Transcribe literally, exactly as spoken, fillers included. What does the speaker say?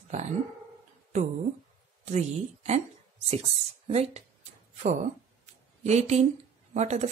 one, two, three and six, right? For eighteen, what are the